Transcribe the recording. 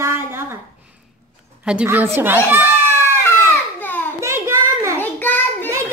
Alors. هادو bien sûr عارفين. Des gommes. Des gommes.